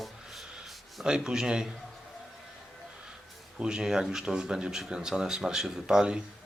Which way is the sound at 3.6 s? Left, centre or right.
Centre.